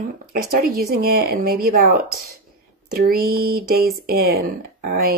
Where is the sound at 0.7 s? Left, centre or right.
Right.